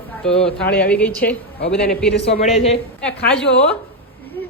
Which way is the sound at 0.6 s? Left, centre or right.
Left.